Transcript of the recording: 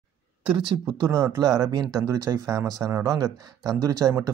திருச்சி புத்தூர் நாட்டில் அரேபியன் தந்தூரி சாய் ஃபேமஸான இடம். அங்கே தந்தூரி சாய் மட்டும்.